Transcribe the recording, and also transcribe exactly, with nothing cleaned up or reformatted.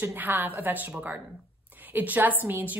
Shouldn't have a vegetable garden. It just means you